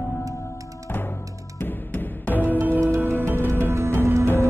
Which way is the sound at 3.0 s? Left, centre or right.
Right.